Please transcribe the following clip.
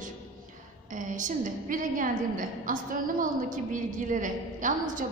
Şimdi 1'e geldiğimde astronomi alanındaki bilgilere yalnızca